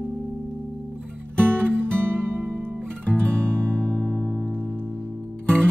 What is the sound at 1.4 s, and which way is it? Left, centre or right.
Music, right.